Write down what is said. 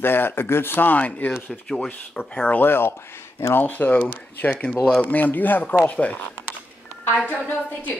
That a good sign is if joists are parallel, and also checking below. Ma'am, do you have a crawl space? I don't know if they do.